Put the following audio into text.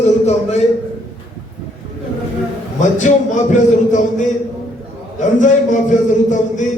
జరుగుతూ ఉన్నాయి, మద్యం మాఫియా జరుగుతూ ఉంది, గంజాయి మాఫియా జరుగుతూ ఉంది.